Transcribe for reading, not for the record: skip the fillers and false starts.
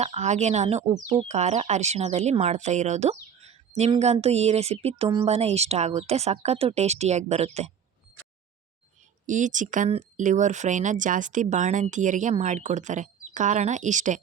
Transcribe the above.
ಹಾಗೆ ನಾನು ಉಪ್ಪು, ಖಾರ, ಅರಿಶಿಣದಲ್ಲಿ ಮಾಡ್ತಾ ಇರೋದು. ನಿಮಗಂತೂ ಈ ರೆಸಿಪಿ ತುಂಬಾ ಇಷ್ಟ ಆಗುತ್ತೆ, ಸಖತ್ತು ಟೇಸ್ಟಿಯಾಗಿ ಬರುತ್ತೆ. ಈ ಚಿಕನ್ ಲಿವರ್ ಫ್ರೈನ ಜಾಸ್ತಿ ಬಾಣಂತಿಯರಿಗೆ ಮಾಡಿಕೊಡ್ತಾರೆ, ಕಾರಣ ಇಷ್ಟೇ.